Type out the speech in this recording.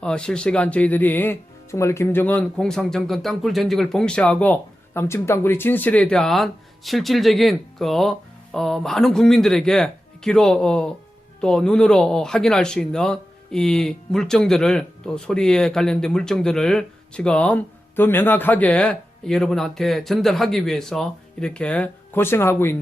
실시간 저희들이 정말 김정은 공산정권 땅굴 전직을 봉쇄하고 남침 땅굴이 진실에 대한 실질적인 많은 국민들에게 귀로 또 눈으로 확인할 수 있는 이 물증들을 또 소리에 관련된 물증들을 지금 더 명확하게 여러분한테 전달하기 위해서 이렇게 고생하고 있는.